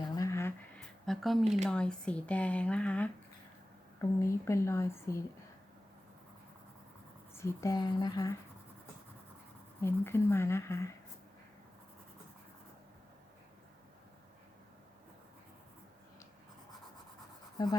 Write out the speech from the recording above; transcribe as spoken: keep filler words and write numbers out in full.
องนะคะ แล้วก็มีรอยสีแดงนะคะ ตรงนี้เป็นรอยสี สีแดงนะคะ เน้นขึ้นมานะคะ ระบ